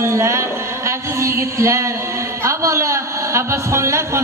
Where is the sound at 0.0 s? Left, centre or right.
Right.